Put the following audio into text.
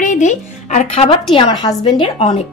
দিই। আর খাবারটি আমার হাজবেন্ডের অনেক।